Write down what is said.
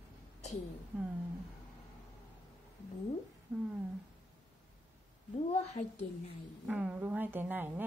T。うん。る。うん。るは入ってない。うん、る入ってないね。